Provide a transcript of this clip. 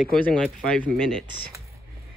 They close in like 5 minutes.